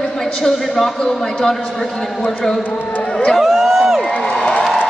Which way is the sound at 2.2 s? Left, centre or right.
Centre.